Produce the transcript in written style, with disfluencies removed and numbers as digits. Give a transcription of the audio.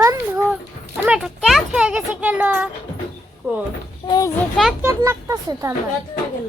বন্ধু, আমার একটা ক্যাট হয়ে গেছে কেন? এই যে ক্যাট ক্যাট লাগতেছে তো আমার। লাগে।